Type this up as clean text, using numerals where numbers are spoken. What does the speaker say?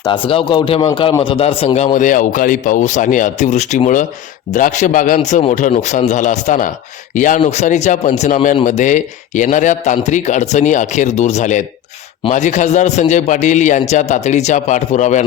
तासगाव कवठेमहांकाळ मतदारसंघामध्ये अवकाळी पाऊस आणि अतिवृष्टीमुळं द्राक्ष बागांचं मोठं नुकसान झालं असताना या नुकसानीच्या पंचनाम्यांमध्ये येणाऱ्या तांत्रिक अडचणी अखेर दूर झाल्या आहेत. माजी खासदार संजय पाटील यांच्या तातडीच्या पाठपुराव्या.